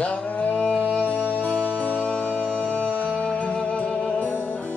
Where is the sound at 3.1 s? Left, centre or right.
Left.